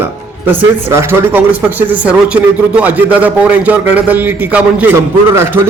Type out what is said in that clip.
तसेच राष्ट्रवादी काँग्रेस पक्षाचे सर्वोच्च नेतृत्व अजितदादा पवार यांच्यावर करण्यात आलेली टीका म्हणजे संपूर्ण राष्ट्रवादी.